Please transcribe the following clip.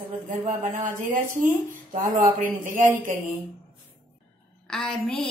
શરબત ગરબા બનાવવા જઈ રહ્યા છીએ, તો હાલો આપણે એની તૈયારી કરીએ. આ મેં